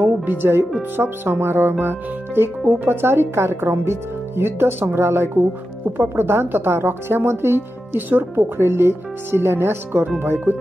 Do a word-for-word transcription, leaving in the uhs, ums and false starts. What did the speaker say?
विजय उत्सव समारोहमा एक औपचारिक कार्यक्रमबीच युद्ध संग्रहालयको उपप्रधान तथा रक्षा मन्त्री ईश्वर पोखरेलले शिलान्यास गर्नुभएको।